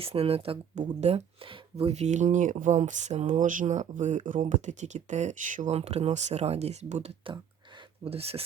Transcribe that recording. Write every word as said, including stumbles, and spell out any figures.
Здійснено, так буде. Ви вільні, вам все можна, ви робите тільки те, що вам приносить радість. Буде так. Буде все.